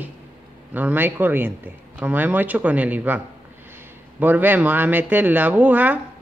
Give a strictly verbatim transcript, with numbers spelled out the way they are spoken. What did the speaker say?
Normal y corriente, como hemos hecho con el hilván. Volvemos a meter la aguja.